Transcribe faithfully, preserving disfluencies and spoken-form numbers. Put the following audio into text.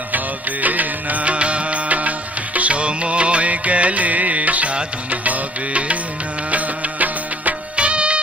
হবে না, সময় গেলে সাধন হবে না।